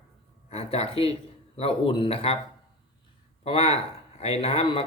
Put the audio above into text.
จากที่เราอุ่นนะครับ เพราะว่าไอ้น้ำมัน